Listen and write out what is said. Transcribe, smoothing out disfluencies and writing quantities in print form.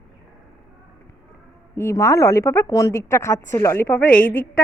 ই মা, ললিপপের কোন দিকটা খাচ্ছে? ললিপপের এই দিকটা।